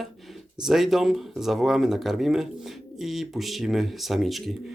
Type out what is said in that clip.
Zejdą, zawołamy, nakarmimy i puścimy samiczki.